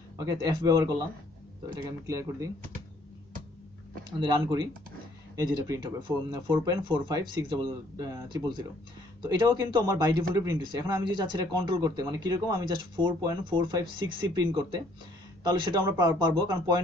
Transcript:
ওকে, তো এফ ব্যবহার করলাম। তো এটাকে আমি ক্লিয়ার করে দিই, আমাদের রান করি, এই যেটা প্রিন্ট হবে 4.4560000। তো এটাও কিন্তু আমার বাই ডিফল্টে প্রিন্ট হচ্ছে। এখন আমি যদি চাচ্ছি এটা কন্ট্রোল করতে, মানে কীরকম, আমি জাস্ট 4.456 প্রিন্ট করতে, তাহলে সেটা আমরা পারবো, কারণ পয়েন্ট।